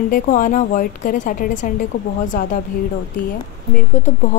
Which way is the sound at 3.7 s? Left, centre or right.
Left.